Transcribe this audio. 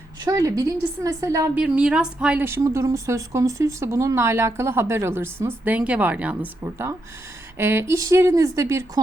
Şöyle, birincisi mesela bir miras paylaşımı durumu söz konusuysa bununla alakalı haber alırsınız. Denge var yalnız burada. İş yerinizde bir